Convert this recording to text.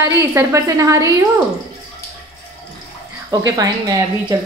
Sir पर से नहा रही हो? ओके फाइन, मैं अभी चल।